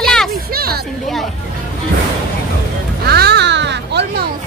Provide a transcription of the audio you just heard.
Last. Hindi ay. Ah, almost.